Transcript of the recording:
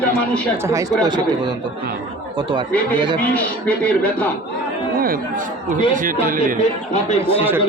আচ্ছা, হাইস্ট 65 পর্যন্ত। কত আর 2000? পেটের ব্যথা। হ্যাঁ, 65 হলে দিয়ে দেবে। 66।